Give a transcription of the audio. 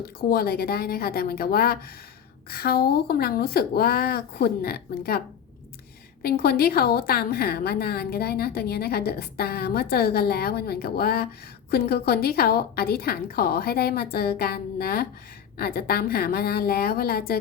ขั้วเลยก็ได้นะคะ แต่เหมือนกับว่า เขากำลังรู้สึกว่าคุณน่ะเหมือนกับ เป็นคนที่เขาตามหามานานก็ได้นะตัวนี้นะคะ The Star เมื่อเจอกันแล้วมันเหมือนกับว่า คุณคือคนที่เขาอธิษฐานขอให้ได้มาเจอกันนะ อาจจะตามหามานานแล้วเวลาเจอ